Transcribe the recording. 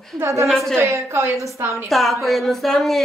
Da, danas je to kao jednostavnije. Tako, jednostavnije.